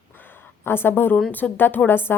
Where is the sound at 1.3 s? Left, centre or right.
Left.